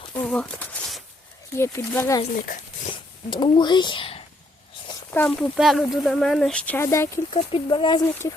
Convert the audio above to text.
О, є підберезник другий. Там попереду на мене ще декілька підберезників.